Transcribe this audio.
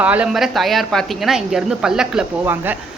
காலம்பரை தாயார் பார்த்தீங்கன்னா இங்கேருந்து பல்லக்கில் போவாங்க.